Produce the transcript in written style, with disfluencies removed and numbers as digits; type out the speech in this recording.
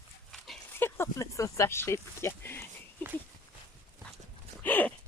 One są za szybkie.